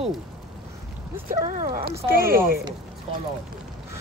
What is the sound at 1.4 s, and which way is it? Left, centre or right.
Speech, right.